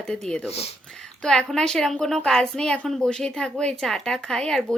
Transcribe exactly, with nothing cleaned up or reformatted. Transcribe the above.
দিয়ে দেবো। তো এখন আর সেরকম কোনো কাজ নেই, এখন বসেই থাকবো, এই চাটা খাই আর।